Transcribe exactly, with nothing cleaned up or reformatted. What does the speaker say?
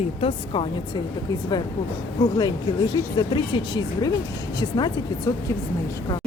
Тоскань, цей такий зверху кругленький лежить за тридцять шість гривень, шістнадцять відсотків знижка.